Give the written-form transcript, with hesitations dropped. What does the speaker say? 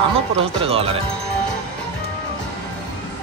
Vamos por esos $3.